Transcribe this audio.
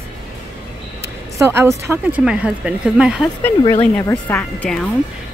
So I was talking to my husband because my husband really never sat down.